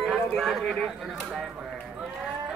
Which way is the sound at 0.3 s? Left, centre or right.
Centre.